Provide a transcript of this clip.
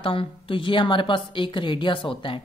हूँ तो ये हमारे पास एक रेडियस होता है।